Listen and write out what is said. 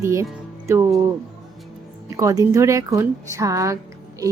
দিয়ে। তো কদিন ধরে এখন শাক, এই।